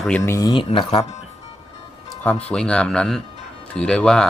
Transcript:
เหรียญนี้นะครับ ความสวยงามนั้นถือได้ว่า